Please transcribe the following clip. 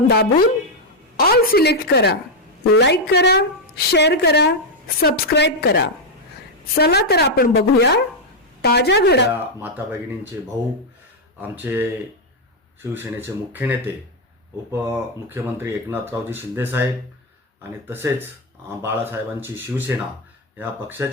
दाबून all select करा, like करा, शेअर करा, सबस्क्राईब करा. चला तर आपण बघूया ताज्या घडा त्या माता भगिनींचे भाऊ, आमचे शिवसेनेचे मुख्य नेते उपमुख्यमंत्री एकनाथरावजी शिंदेसाहेब आणि तसेच बाळासाहेबांची शिवसेना या पक्षाचे.